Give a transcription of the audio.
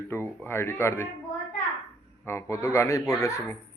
ID కార్డ్ది పొద్దు కానీ ఇప్పుడు డ్రెస్.